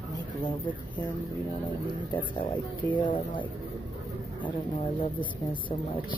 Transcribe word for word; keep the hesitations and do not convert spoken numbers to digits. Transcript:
Make love with him, you know what I mean? That's how I feel. I'm like, I don't know, I love this man so much.